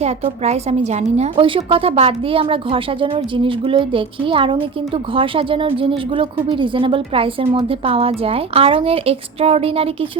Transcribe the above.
এত প্রাইস আমি জানি না। ওইসব কথা বাদ দিয়ে আমরা ঘর সাজানোর জিনিসগুলোই দেখি। আড়ংয়ে কিন্তু ঘর সাজানোর জিনিসগুলো খুবই রিজনেবল প্রাইসের মধ্যে পাওয়া যায়। আড়ংয়ের এক্সট্রা অর্ডিনারি কিছু